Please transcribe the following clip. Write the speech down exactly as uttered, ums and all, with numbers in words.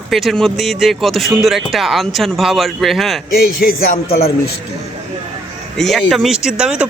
পেটের মধ্যেই যে কত সুন্দর একটা আনছান ভাব আসবে। হ্যাঁ, এই সেই জামতলার মিষ্টি। এই একটা মিষ্টির দামই তো।